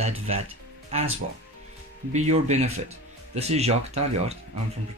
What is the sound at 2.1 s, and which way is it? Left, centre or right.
Speech, centre.